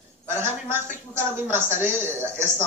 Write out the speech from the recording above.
برای همین من فکر می‌کنم این مسئله اسلام.